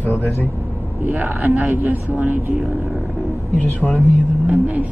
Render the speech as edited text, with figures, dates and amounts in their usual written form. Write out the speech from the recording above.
Feel dizzy? Yeah, and I just wanted you in the room. You just wanted me in the room? And they